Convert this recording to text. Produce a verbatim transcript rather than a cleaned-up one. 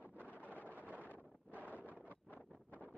(no speech)